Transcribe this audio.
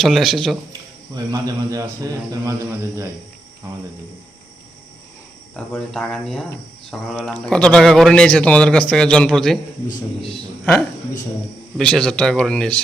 চলে এসেছো? ওই মাঝে মাঝে আসে, ফের মাঝে মাঝে যায় আমাদের দিকে। তারপরে টাকা নিয়ে সকালবেলা আমরা কত টাকা করে নিয়েছে তোমাদের কাছ থেকে জনপ্রতি? 20,000। হ্যাঁ? 20,000। 20,000 টাকা করে নিয়েছে।